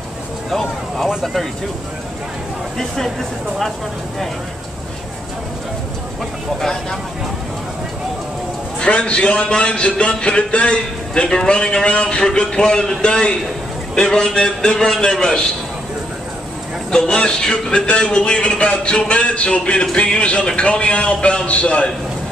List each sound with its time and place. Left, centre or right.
0.5 s speech: centre
6.6 s a man's voice: centre
8.7 s a man's voice: left
16.9 s speech: centre